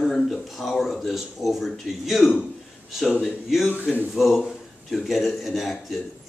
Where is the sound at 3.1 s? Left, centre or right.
Centre.